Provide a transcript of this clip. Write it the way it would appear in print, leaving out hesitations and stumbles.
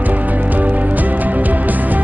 (no speech)